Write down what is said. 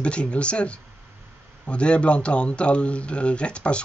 Betingelser. Og det er blant annet all rett.